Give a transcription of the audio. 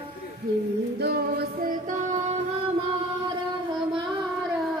हिंदोस्तां हमारा हमारा।